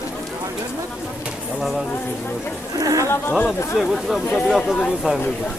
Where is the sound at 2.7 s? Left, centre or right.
Right.